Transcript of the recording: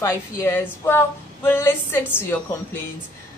5 years. Well, we listened to your complaints.